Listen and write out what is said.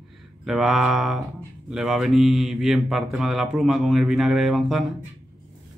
Le va a venir bien para el tema de la pluma con el vinagre de manzana.